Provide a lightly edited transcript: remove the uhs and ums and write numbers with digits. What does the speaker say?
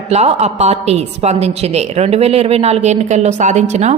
పట్ల ఆ పార్టీ స్పందించింది. 2024 ఎన్నికల్లో సాధించిన